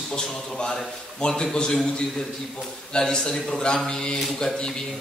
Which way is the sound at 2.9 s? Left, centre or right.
Centre.